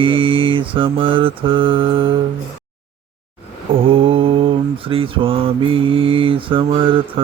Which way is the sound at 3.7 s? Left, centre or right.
Right.